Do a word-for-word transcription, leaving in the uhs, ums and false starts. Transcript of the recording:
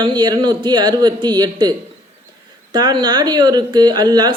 இருநூத்தி அறுபத்தி எட்டு. தான் நாடியோருக்கு அல்லாஹ்.